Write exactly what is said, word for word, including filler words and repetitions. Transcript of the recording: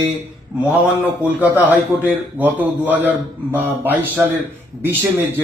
মহামান্য কলকাতা হাইকোর্টের গত দু হাজার বাইশ সালের বিশে মে।